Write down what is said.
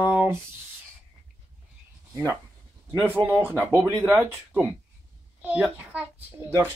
Nou, knuffel nog. Nou, Bobby eruit. Kom. Ja. Dag.